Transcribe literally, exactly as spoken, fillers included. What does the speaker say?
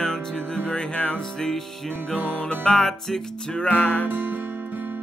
To the Greyhound station, gonna buy a ticket to ride.